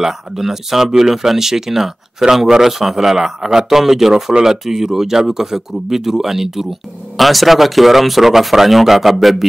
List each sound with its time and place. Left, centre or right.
0.0 s speech: centre
7.2 s speech: centre